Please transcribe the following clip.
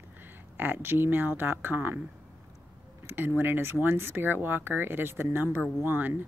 @gmail.com. And when it is one spirit walker, it is the number 1.